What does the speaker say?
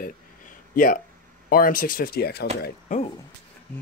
Yeah, RM650x, I was right. Oh.